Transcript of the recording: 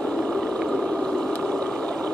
(no speech)